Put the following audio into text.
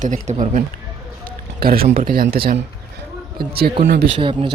দেখতে পারবেন। কারো সম্পর্কে জানতে চান, যে কোনো বিষয়ে আপনি।